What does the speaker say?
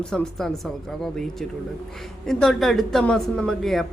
സംസ്ഥാന സർക്കാർ അറിയിച്ചിട്ടുണ്ട്. ഇനി തൊട്ടടുത്ത മാസം നമുക്ക്.